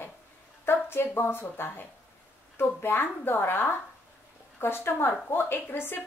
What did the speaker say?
तब cheque bounce होता है। तो बैंक द्वारा कस्टमर को एक रिसिप्ट।